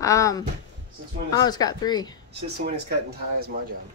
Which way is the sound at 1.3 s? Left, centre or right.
Centre.